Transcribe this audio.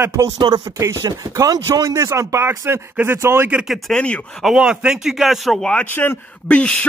Post notification. Come join this unboxing because it's only going to continue. I want to thank you guys for watching. Be sure.